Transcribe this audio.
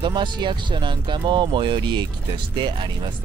門真市役所なんかも最寄り駅としてあります。